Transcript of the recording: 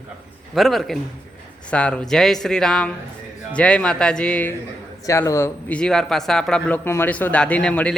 બરાબર કે નહીં? સારું, જય શ્રી રામ, જય માતાજી. ચાલો, બીજી વાર પાછા આપણા બ્લોકમાં મળીશું. દાદીને મળી.